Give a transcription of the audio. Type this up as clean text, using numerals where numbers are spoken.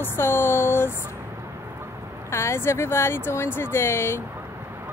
Souls. How's everybody doing today?